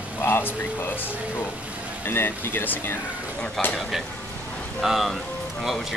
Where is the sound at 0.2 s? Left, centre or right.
Left.